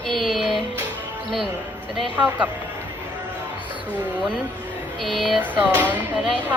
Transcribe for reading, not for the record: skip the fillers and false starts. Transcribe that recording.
A 1จะได้เท่ากับ 0 A 2จะได้เท่า